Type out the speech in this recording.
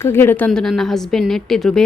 ಗಿಡ ತಂದು ನನ್ನ ಹಸ್ಬೆಂಡ್ ನೆಟ್ಟಿದ್ರು.